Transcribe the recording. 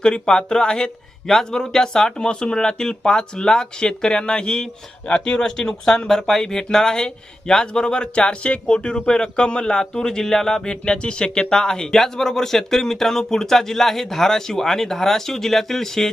शेतकरी पात्र आहेत. याचबरोबर त्या 60 महसूल मंडळातील 5 लाख शेतकऱ्यांना ही अतिवृष्टी नुकसान भरपाई भेटणार आहे. याचबरोबर 400 कोटी रुपये रक्कम लातूर जिल्ह्याला भेटण्याची शक्यता आहे. याचबरोबर शेतकरी मित्रांनो, पुढचा जिल्हा आहे धाराशिव आणि धाराशिव जिल्ह्यातील.